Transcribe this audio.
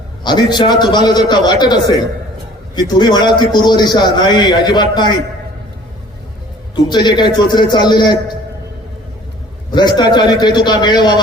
अमित शहा, तुम्हाला जर का वाटत असेल की तुम्ही म्हणाल की पूर्व दिशा, नाही, अजिबात नाही. तुमचे जे काही चोचले चाललेले आहेत, भ्रष्टाचारी ते तुका मेळ.